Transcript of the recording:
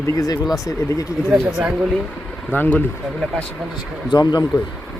এদিকে যেগুলো আছে, এদিকে কি কি এগুলো সব রাঙ্গুলি। রাঙ্গলি। এগুলো 550 করে। জমজম কই?